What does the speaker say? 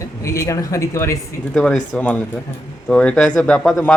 এই কারণে আমরা দ্বিতীয়বার এসেছি। দিতে পারে এসছো মাল নিতে। তো এটা হচ্ছে ব্যাপার যে।